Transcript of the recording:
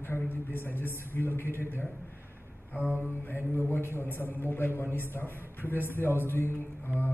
Currently based. I just relocated there. And we're working on some mobile money stuff. Previously, I was doing